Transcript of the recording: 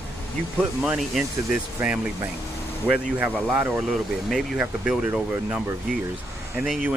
You put money into this family bank, whether you have a lot or a little bit. Maybe you have to build it over a number of years, and then you